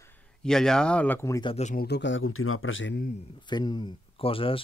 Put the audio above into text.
I allà la comunitat de Smalltalk ha de continuar present fent coses.